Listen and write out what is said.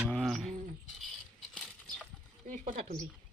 చూసిపోతట్టుంది.